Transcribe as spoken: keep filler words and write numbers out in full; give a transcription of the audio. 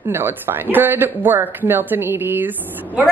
No, it's fine. Yeah. Good work, Milton Edy's. We're